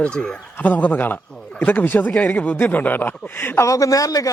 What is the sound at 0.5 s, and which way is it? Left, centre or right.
A man's voice, left.